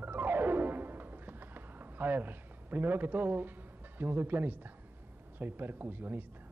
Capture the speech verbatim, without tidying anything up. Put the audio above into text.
A ver, primero que todo, yo no soy pianista, soy percusionista.